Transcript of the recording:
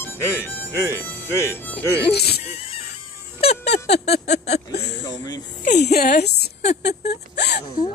Hey, hey, hey, hey. Are you filming? Yes. Oh,